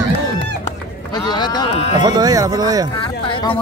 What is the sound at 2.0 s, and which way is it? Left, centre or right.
Speech, centre.